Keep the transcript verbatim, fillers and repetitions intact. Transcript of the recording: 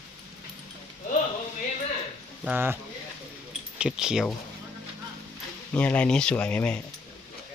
มา ชุดเขียว นี่อะไรนี้สวยไหมแม่?